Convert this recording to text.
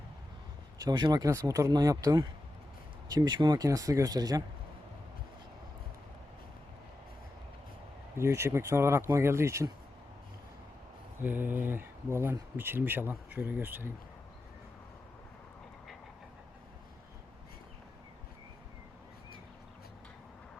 Çamaşır makinesi motorundan yaptığım çim biçme makinesini göstereceğim. Videoyu çekmek sonradan aklıma geldiği için bu alan biçilmiş alan. Şöyle göstereyim.